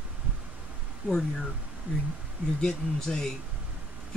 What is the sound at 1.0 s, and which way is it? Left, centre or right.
Speech, right.